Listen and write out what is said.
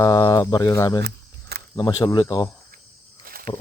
Baryo namin. Namasyal ulit ako.